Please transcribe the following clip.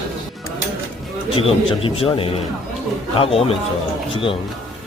지금 점심시간에 가고 오면서 지금.